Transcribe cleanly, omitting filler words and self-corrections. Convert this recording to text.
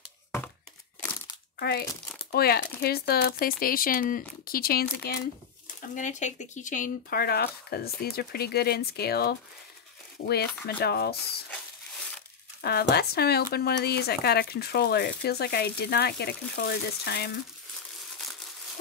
Alright. Oh yeah, here's the PlayStation keychains again. I'm going to take the keychain part off because these are pretty good in scale with my dolls. Last time I opened one of these, I got a controller. It feels like I did not get a controller this time.